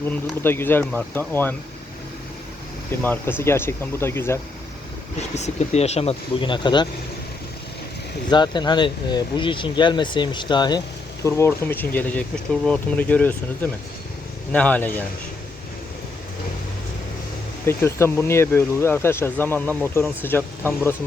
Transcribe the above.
Bu da güzel bir marka. OM bir markası. Gerçekten bu da güzel. Hiçbir sıkıntı yaşamadık bugüne kadar. Zaten hani buji için gelmeseymiş dahi turbo hortum için gelecekmiş. Turbo hortumunu görüyorsunuz değil mi? Ne hale gelmiş. Peki ustam bu niye böyle oluyor? Arkadaşlar zamanla motorun sıcaklığı tam burası.